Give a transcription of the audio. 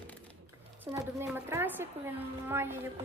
Це надувний матрасик, він має якусь.